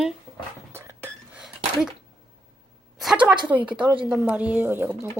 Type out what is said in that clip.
자, 이렇게 살짝 맞춰도 이렇게 떨어진단 말이에요. 얘가 무거워.